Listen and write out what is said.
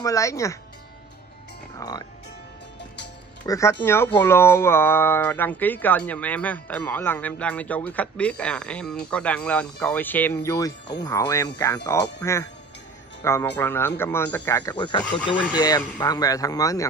Mới lấy nha. Rồi. Quý khách nhớ follow, đăng ký kênh giùm em ha. Tại mỗi lần em đăng cho quý khách biết em có đăng lên coi xem vui, ủng hộ em càng tốt ha. Rồi một lần nữa em cảm ơn tất cả các quý khách, cô chú anh chị em, bạn bè thân mến.